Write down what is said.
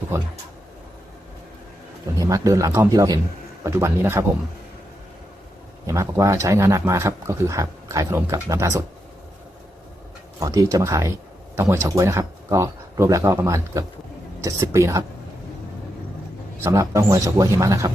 ทุกคน จนเฮียมาร์คเดินหลังค่อมที่เราเห็นปัจจุบันนี้นะครับผม เฮียมาร์คบอกว่าใช้งานหนักมาครับก็คือหับขายขนมกับน้ำตาลสด ก่อนที่จะมาขายเต้าหวยเฉาก๊วยนะครับ ก็รวมแล้วก็ประมาณเกือบ 70 ปีนะครับ สำหรับเต้าหวยเฉาก๊วยเฮียมาร์คนะครับ